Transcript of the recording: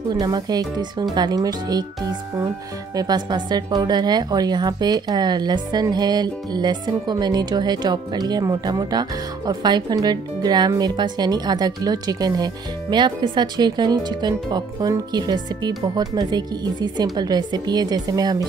नमक है, 1 टीस्पून काली मिर्च, 1 टीस्पून मेरे पास मस्टर्ड पाउडर है और यहाँ पे लहसुन है। लहसुन को मैंने जो है चॉप कर लिया है मोटा मोटा और 500 ग्राम मेरे पास यानी आधा किलो चिकन है। मैं आपके साथ शेयर कर रही हूँ चिकन पॉपकॉर्न की रेसिपी। बहुत मज़े की easy simple recipe है, जैसे मैं हमेशा।